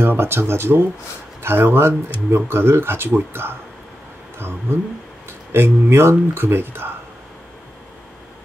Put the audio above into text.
마찬가지로 다양한 액면가를 가지고 있다. 다음은 액면 금액이다.